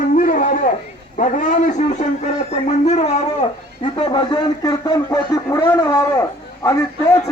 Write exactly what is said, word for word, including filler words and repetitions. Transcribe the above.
मंदिर व्हावं, भगवान शिवशंकराचं मंदिर व्हावं, इथं भजन, कीर्तन, पोथी पुराण व्हावं आणि तोच.